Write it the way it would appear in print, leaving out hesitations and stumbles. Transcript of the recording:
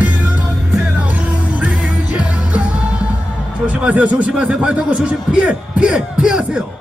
조심하세요, 조심하세요. 발타고 조심, 피해, 피해, 피하세요.